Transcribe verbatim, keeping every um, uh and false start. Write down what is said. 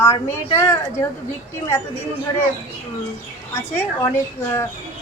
আর মেয়েটা যেহেতু ভিকটিম এতদিন ধরে উম, আছে, অনেক আহ,